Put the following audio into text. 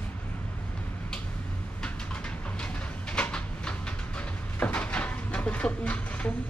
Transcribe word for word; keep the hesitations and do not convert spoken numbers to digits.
Aku supnya.